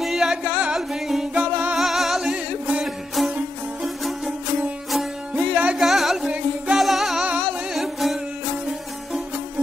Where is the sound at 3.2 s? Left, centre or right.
Centre.